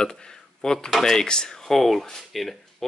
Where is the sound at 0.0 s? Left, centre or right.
Centre.